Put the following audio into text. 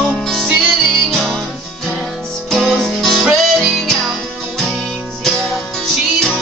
Sitting on a fence post, spreading out her wings, yeah. She